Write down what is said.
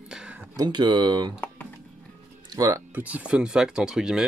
Donc voilà, petit fun fact entre guillemets.